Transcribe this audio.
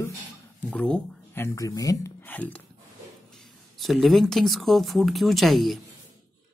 Grow and remain healthy. So living things को food क्यों चाहिए?